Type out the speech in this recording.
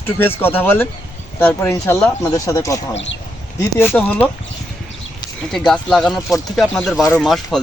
To face কথা বলেন, তারপরে ইনশাল্লাহ আপনাদের সাথে কথা হবে। দ্বিতীয়ত হলো, এটি গাছ লাগানোর পর থেকে আপনাদের 12 মাস ফল।